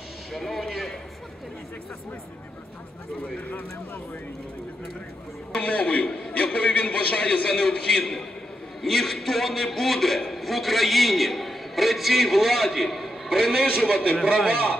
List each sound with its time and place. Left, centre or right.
0.3 s a man's voice: centre
5.6 s a man's voice: left
8.8 s a man's voice: centre
13.9 s a man's voice: left